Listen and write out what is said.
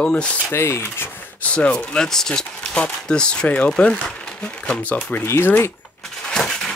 Bonus stage. So let's just pop this tray open. It comes off really easily.